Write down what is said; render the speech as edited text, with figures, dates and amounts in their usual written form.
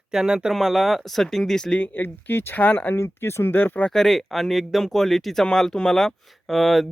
त्यानंतर मला सेटिंग दिसली. इतकी छान आणि इतकी सुंदर प्रकारे आणि एकदम क्वालिटीचा माल तुम्हाला.